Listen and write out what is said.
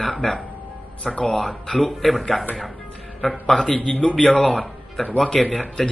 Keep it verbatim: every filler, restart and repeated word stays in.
นะแบบ สกอร์ทะลุได้เหมือนกันนะครับ ปกติยิงลูกเดียวตลอด แต่ผมว่าเกมนี้จะ